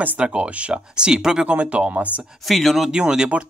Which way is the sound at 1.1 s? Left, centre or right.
Centre.